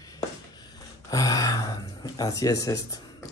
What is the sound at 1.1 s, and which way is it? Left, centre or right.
Speech, centre.